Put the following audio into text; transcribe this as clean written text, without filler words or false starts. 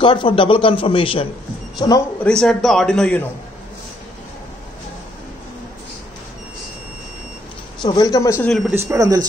Card for double confirmation. So now reset the Arduino Uno. So welcome message will be displayed on the LCD.